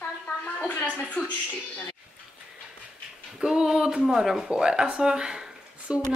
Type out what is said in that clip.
Och den här som är fudge typ. God morgon på er. Alltså, solen.